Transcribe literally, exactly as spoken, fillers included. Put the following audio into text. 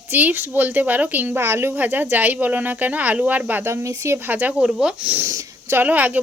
Chips বলতে পারো কিংবা আলু ভাজা, যাই বলো না কেন, আলু আর বাদাম মিশিয়ে ভাজা করব। চলো আগে।